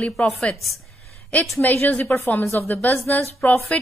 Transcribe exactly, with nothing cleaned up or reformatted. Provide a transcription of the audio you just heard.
Profits. It measures the performance of the business. Profit.